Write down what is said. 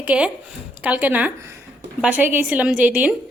কালকে না বাসায় গিয়েছিলাম যেই দিন।